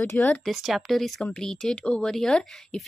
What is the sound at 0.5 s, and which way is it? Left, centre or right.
A woman's voice, centre.